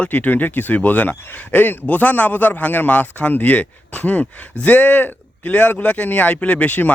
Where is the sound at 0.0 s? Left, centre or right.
Left.